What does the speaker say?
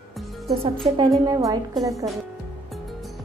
तो सबसे पहले मैं वाइट कलर कर रही हूँ।